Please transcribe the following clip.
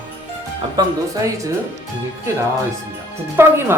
안방도 사이즈 굉장히 크게 나와 있습니다. 붙박이만.